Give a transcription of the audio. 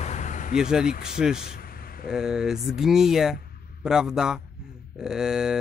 Jeżeli krzyż zgnije, prawda?